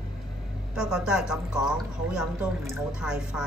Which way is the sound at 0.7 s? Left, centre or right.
Centre.